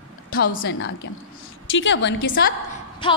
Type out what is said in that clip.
1000 आ गया, ठीक है, 1 के साथ।